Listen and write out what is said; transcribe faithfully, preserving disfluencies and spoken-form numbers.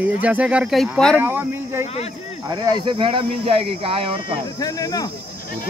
जैसे अगर कहीं पर मिल जाएगी। अरे ऐसे भेड़ा मिल जाएगी क्या और कहा।